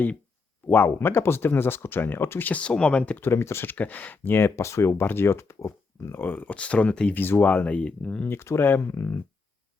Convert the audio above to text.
Wow, mega pozytywne zaskoczenie. Oczywiście są momenty, które mi troszeczkę nie pasują bardziej od strony tej wizualnej. Niektóre.